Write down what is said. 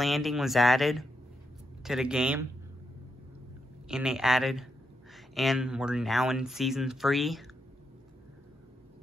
Landing was added to the game, and they added, and we're now in season 3.